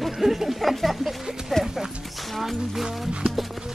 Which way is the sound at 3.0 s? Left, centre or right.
Right.